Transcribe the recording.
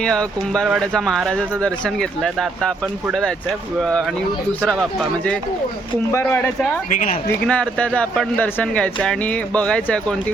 कुंभारवाड्याचा महाराजाचं दर्शन घेतलं आहे, तर आता आपण पुढे जायचं आहे आणि दुसरा बाप्पा म्हणजे कुंभारवाड्याचा विघ्नहर्ताचं आपण दर्शन घ्यायचं आहे आणि बघायचं आहे कोणती.